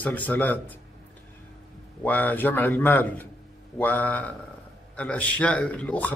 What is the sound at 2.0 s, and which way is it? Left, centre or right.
A man's voice, centre.